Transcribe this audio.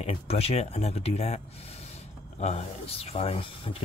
And brush it. I'm not gonna do that. It's fine. I'm